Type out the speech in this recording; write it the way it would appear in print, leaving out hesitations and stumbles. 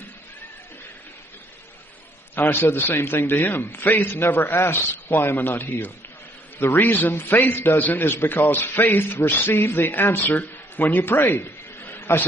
I said the same thing to him. Faith never asks, why am I not healed? The reason faith doesn't is because faith received the answer when you prayed. I said,